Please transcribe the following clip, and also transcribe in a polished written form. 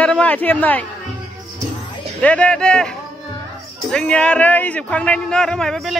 आरो मा आथिं हेबनाय। दे दे दे, जोंनिया आरो जोबखांनायनि उनाव आरो मायबा बेलेग।